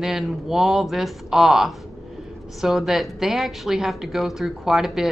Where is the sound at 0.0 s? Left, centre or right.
Centre.